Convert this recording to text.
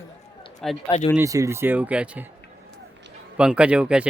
આ જૂની સીડી છે એવું કહે છે પંકજ, એવું કહે છે.